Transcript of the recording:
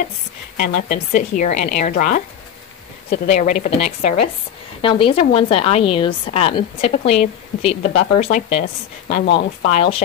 And let them sit here and air dry so that they are ready for the next service. Now these are ones that I use, typically the buffers like this, my long file